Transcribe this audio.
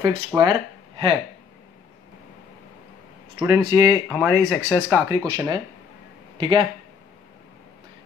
Square है। Students ये हमारे इस एक्सरसाइज का आखिरी क्वेश्चन है, ठीक है।